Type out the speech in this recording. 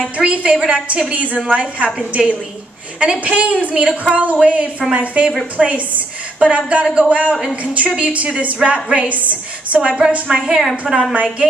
My three favorite activities in life happen daily, and it pains me to crawl away from my favorite place, but I've got to go out and contribute to this rat race, so I brush my hair and put on my